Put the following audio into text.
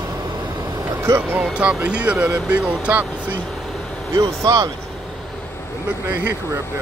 I cut one on top of the hill there, that big old top, you see, it was solid. But look at that hickory up there.